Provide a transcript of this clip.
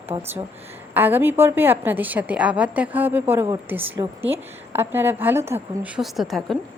তাৎপর্য। আগামী পর্বে আপনাদের সাথে আবার দেখা হবে পরবর্তী শ্লোক নিয়ে। আপনারা ভালো থাকুন, সুস্থ থাকুন।